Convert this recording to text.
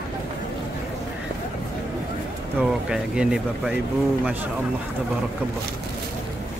Tuh kayak gini Bapak Ibu, Masya Allah, tabarakallah.